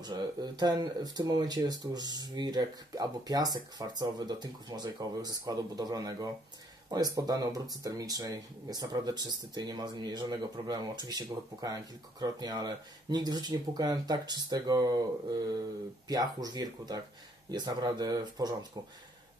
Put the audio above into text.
Ten w tym momencie jest tu żwirek albo piasek kwarcowy do tynków mozaikowych ze składu budowlanego. On jest poddany obróbce termicznej, jest naprawdę czysty, tutaj nie ma z nim żadnego problemu. Oczywiście go wypłukałem kilkakrotnie, ale nigdy w życiu nie płukałem tak czystego piachu, żwirku, tak. Jest naprawdę w porządku.